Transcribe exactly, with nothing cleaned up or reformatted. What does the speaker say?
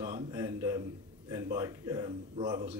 Time and um, and by um, rivals.